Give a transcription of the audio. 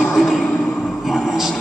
Bidding, my master.